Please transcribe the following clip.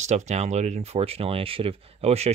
Stuff downloaded, unfortunately. I wish I